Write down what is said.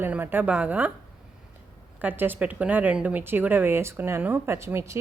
అనమాట. బాగా కట్ చేసి పెట్టుకున్న 2 మిర్చి కూడా వేసుకున్నాను, పచ్చిమిర్చి.